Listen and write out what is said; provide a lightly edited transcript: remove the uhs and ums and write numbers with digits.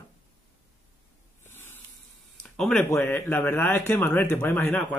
Hombre, pues la verdad es que, Manuel, te puedes imaginar,